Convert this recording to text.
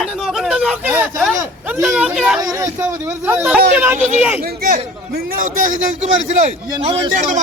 നിങ്ങളെ ഉദ്ദേശം ഞങ്ങൾക്ക് മനസ്സിലായി. ആ വണ്ടി എടുത്ത്.